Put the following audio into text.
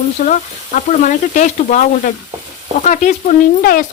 పులుసులో, అప్పుడు మనకి టేస్ట్ బాగుంటుంది. ఒక టీ స్పూన్ నిండా.